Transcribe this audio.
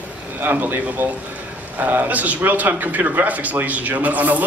Unbelievable. This is real-time computer graphics, ladies and gentlemen, on a